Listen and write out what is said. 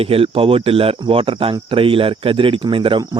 Power tiller, water tank, trailer, கதிரடிக்கும் இயந்திரம்.